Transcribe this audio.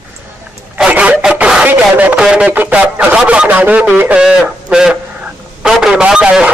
Egy kis figyelmet kérnék itt az ablaknál némi probléma aggályos.